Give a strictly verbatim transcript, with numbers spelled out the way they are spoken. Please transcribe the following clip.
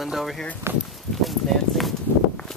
Over here, dancing.